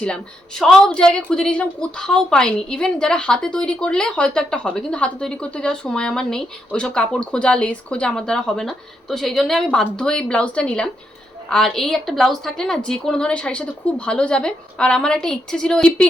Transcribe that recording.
সব জায়গায় খুঁজে নিয়েছিলাম, কোথাও পাইনি। ইভেন যারা হাতে তৈরি করলে হয়তো একটা হবে, কিন্তু হাতে তৈরি করতে যাওয়ার সময় আমার নেই, ওইসব কাপড় খোঁজা, লেস খোঁজা আমার দ্বারা হবে না। তো সেই জন্য আমি বাধ্য হয়ে এই ব্লাউজটা নিলাম। আর এই একটা ব্লাউজ থাকলে না যে কোনো ধরনের শাড়ির সাথে খুব ভালো যাবে। আর আমার একটা ইচ্ছে ছিল।